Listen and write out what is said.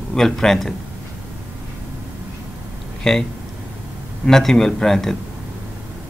Will print it. Okay, nothing will print it.